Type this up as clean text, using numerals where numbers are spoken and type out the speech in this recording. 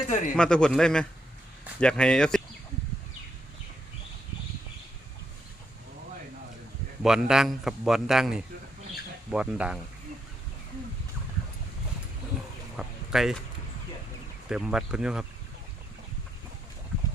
มาแตะหุ่นเลยไหม อยากให้ FC บอนดังครับบอนดังนี่ บอนดัง ครับไก่ เต็มวัดเพิ่นอยู่ครับ